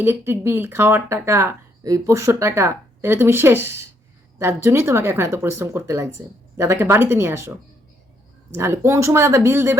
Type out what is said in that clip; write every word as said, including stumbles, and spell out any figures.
Electric bill, খাওয়ার টাকা, ওই পোষ্যর টাকা, তাহলে তুমি শেষ। তার জন্যই তোমাকে এখন এত পরিশ্রম করতে লাগছে। দাদাকে বাড়িতে নিয়ে আসো, নাহলে কোন সময় দাদা বিল দেবে।